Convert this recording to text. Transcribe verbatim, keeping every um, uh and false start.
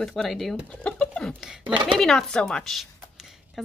With what I do. I'm like, maybe not so much.